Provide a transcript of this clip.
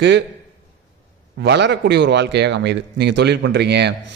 வளரக்கூடிய ஒரு வாழ்க்கையாக அமையுது. நீங்கள் தொழில் பண்ணுறீங்க,